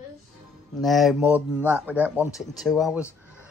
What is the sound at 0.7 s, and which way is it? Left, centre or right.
A child's voice, centre.